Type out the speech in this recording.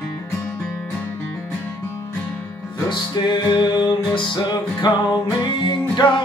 The stillness of calming dawn.